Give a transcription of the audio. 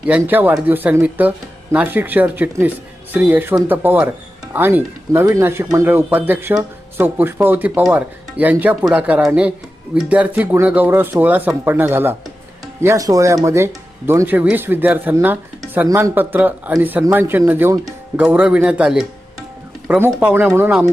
यांच्या वाढदिवसानिमित्त नाशिक शहर चिटणीस श्री यशवंत पवार आणि नवीन नाशिक मंडळ उपाध्यक्ष सौ पुष्पावती पवार यांच्या पुढाकाराने विद्यार्थी गुणगौरव सोहळा संपन्न झाला. या सोहळ्यामध्ये 220 विद्यार्थ्यांना सन्मानपत्र आणि सन्मानचिन्ह देऊन गौरविण्यात आले. प्रमुख पाहुण्या म्हणून.